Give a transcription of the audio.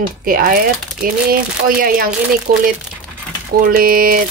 Ke air ini, oh ya, yang ini kulit.